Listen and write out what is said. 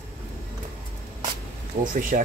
Vou fechar.